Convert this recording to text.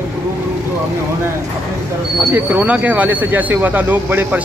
रूबरू तो हमें होना है अपनी तरफ से। अब ये कोरोना के हवाले से जैसे हुआ था, लोग बड़े परेशान।